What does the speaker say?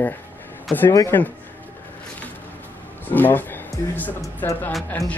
Let's see if we can. So you just set up the engine.